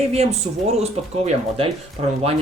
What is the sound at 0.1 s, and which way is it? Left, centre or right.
Speech, right.